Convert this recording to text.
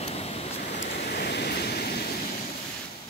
(no speech)